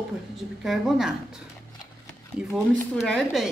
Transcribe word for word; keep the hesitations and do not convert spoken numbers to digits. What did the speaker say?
De bicarbonato. E vou misturar bem.